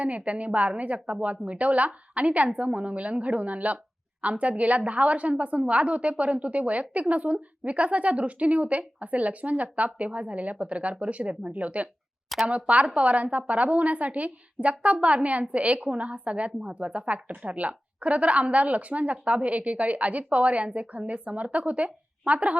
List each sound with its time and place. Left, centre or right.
0.0 s a woman's voice: right